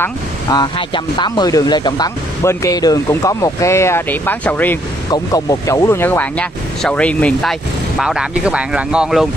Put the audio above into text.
Tấn, 280 đường Lê Trọng Tấn. Bên kia đường cũng có một cái điểm bán sầu riêng cũng cùng một chủ luôn nha các bạn nha. Sầu riêng miền Tây, bảo đảm với các bạn là ngon luôn.